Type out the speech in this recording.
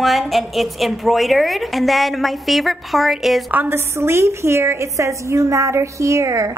One, and it's embroidered. And then my favorite part is on the sleeve here, it says you matter here.